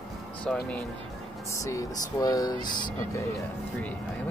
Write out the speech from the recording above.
So I mean, let's see, this was, okay, yeah, 3. I